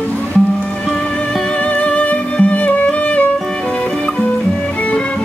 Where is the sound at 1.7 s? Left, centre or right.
Left.